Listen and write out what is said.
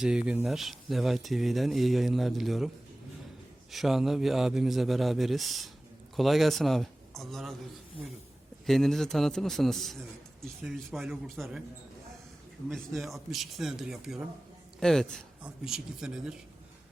İyi günler. Levay TV'den iyi yayınlar diliyorum. Şu anda bir abimizle beraberiz. Kolay gelsin abi. Allah razı olsun. Buyurun. Kendinizi tanıtır mısınız? Evet. İsmim İsmail Okursarı. Şu mesleği 62 senedir yapıyorum. Evet. 62 senedir.